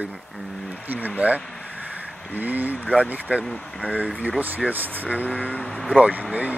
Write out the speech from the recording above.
inne i dla nich ten wirus jest groźny.